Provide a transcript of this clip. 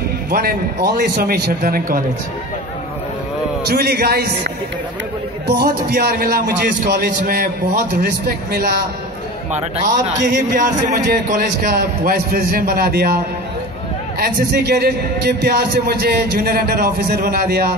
One and only Swami Shraddhanand College. Truly guys, बहुत प्यार मिला मुझे इस कॉलेज में, बहुत रिस्पेक्ट मिला। आपके ही प्यार से मुझे कॉलेज का वाइस प्रेसिडेंट बना दिया, एनसीसी कैडेट के प्यार से मुझे junior under officer बना दिया।